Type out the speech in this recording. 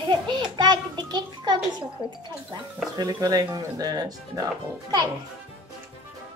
Kijk, de kip kan niet zo goed. Kijk maar. Dan schil ik wel even de appel. Kijk.